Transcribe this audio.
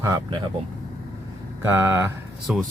ภาพนะครับผม กาสู่